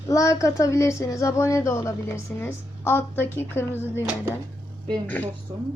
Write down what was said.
Like atabilirsiniz, abone de olabilirsiniz. Alttaki kırmızı düğmeden. Benim tostum.